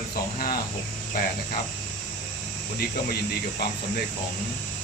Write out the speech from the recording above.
2568 นะครับ วันนี้ก็มายินดีกับความสำเร็จของ